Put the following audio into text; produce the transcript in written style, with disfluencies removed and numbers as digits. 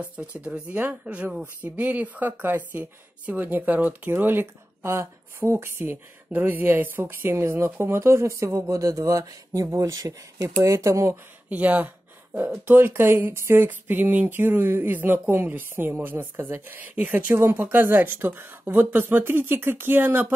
Здравствуйте, друзья! Живу в Сибири, в Хакасии. Сегодня короткий ролик о фуксии. Друзья, и с фуксиями знакома тоже всего года два, не больше. И поэтому я только все экспериментирую и знакомлюсь с ней, можно сказать. И хочу вам показать, что вот посмотрите, какие она.